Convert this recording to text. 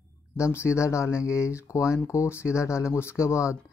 एकदम सीधा डालेंगे, इस कॉइन को सीधा डालेंगे। उसके बाद।